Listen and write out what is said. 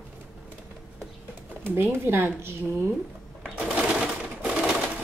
Bem viradinho.